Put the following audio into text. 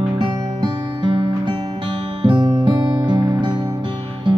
(no speech)